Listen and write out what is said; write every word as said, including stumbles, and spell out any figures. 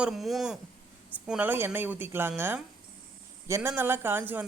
ஒரு மூணு ஸ்பூன் அளவு எண்ணெய் ஊற்றிக்கலாங்க. எண்ணெய் நல்லா காஞ்சி வந்து.